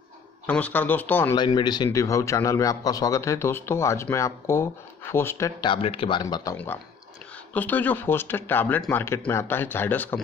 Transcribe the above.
नमस्कार दोस्तों, online medicine review channel में आपका स्वागत है। दोस्तों आज मैं आपको फोस्टेट टैबलेट के बारे में बताऊंगा। दोस्तों जो फोस्टेट टैबलेट मार्केट में आता है, जाइडस।